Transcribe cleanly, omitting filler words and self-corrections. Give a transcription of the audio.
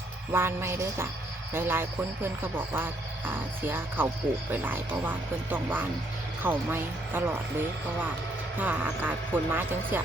หว่านใหม่เด้อจ้ะ หลายๆ คนเพิ่นก็บอกว่าเสียข้าวปลูกไปหลาย เพราะว่าเพิ่นต้องหว่านข้าวใหม่ตลอดเลย เพราะว่าถ้าอากาศฝนมาจั่งซี้